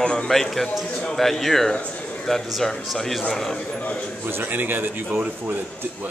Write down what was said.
To make it that year that deserves. So he's one of them. Was there any guy that you voted for that did,